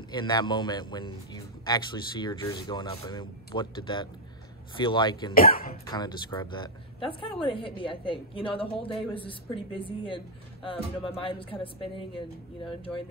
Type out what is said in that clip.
In that moment when you actually see your jersey going up, I mean, what did that feel like, and kind of describe that? That's kind of when it hit me, I think. You know, the whole day was just pretty busy, and, you know, my mind was kind of spinning and, you know, enjoying the